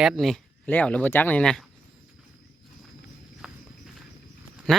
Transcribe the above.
ดนี่ แล้วแล้วบ่จักนี่นะ นะ